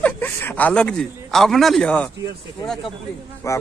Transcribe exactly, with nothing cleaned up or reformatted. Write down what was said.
आलोक जी आप बना लिया पूरा कंप्लीट।